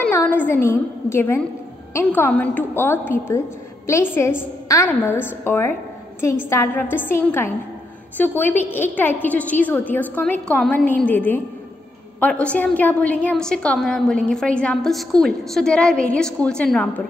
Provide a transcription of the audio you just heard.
Noun is the name given in common to all people, places, animals or things that are of the same kind. So कोई भी एक type की जो चीज़ होती है उसको हम एक कॉमन नेम दे दें और उसे हम क्या बोलेंगे, हम उसे कॉमन नाउन बोलेंगे। For example school. So there are various schools in Rampur.